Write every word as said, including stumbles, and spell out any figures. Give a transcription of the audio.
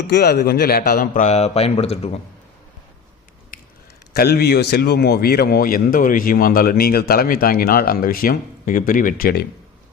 அது கொஞ்சம் லேட்டாக தான் பயன்படுத்திட்டு இருக்கோம். கல்வியோ செல்வமோ வீரமோ எந்த ஒரு விஷயமா இருந்தாலும் நீங்கள் தலைமை தாங்கினால் அந்த விஷயம் மிகப்பெரிய வெற்றி அடையும்.